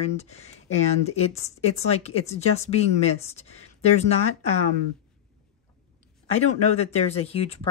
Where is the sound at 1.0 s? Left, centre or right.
Left.